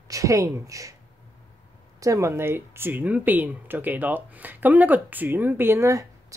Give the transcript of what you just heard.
Change，即係問你轉變咗幾多？咁一個轉變咧。